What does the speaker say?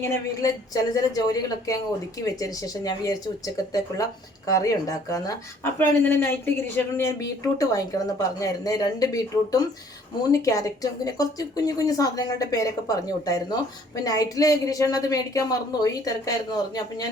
ഇങ്ങനെ വീട്ടിലെ ചില ചില ജോലികളൊക്കെ അങ്ങ് ഒതുക്കി വെച്ചതിന് ശേഷം ഞാൻ വിചാരിച്ചു ഉച്ചക്കത്തേക്കുള്ള കറി ഉണ്ടാക്കാമെന്ന്. അപ്പോഴാണ് ഇന്നലെ നൈറ്റ് ഗിരീഷേട്ടനോട് ഞാൻ ബീട്രൂട്ട് വാങ്ങിക്കണമെന്ന് പറഞ്ഞായിരുന്നേ. 2 ബീട്രൂട്ടും 3 ക്യാരറ്റും പിന്നെ കുറച്ച് കുഞ്ഞു കുഞ്ഞു സാധനങ്ങളുടെ പേരൊക്കെ പറഞ്ഞു വിട്ടായിരുന്നു. അപ്പം നൈറ്റിൽ ഗിരീഷേട്ടൻ അത് മേടിക്കാൻ മറന്നുപോയി, തിരക്കായിരുന്നു പറഞ്ഞു. അപ്പം ഞാൻ